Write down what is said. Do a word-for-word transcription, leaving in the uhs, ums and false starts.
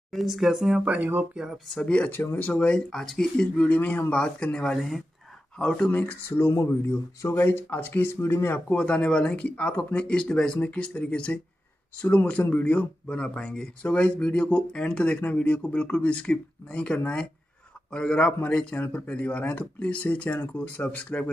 Guys कैसे हैं आप? I hope कि आप सभी अच्छे होंगे। सो गाइस आज की इस वीडियो में हम बात करने वाले हैं how to make slow mo video. So guys आज की इस वीडियो में आपको बताने वाले हैं कि आप अपने इस डिवाइस में किस तरीके से slow motion video बना पाएंगे। So guys video को एंड तक देखना, वीडियो को बिल्कुल भी स्किप नहीं करना है। और अगर आप हमारे चैनल पर पहली बार आए तो प्लीज़ से चैनल को सब्सक्राइब।